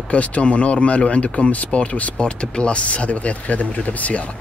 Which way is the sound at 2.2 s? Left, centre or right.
Left.